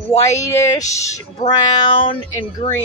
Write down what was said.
Whitish, brown, and green.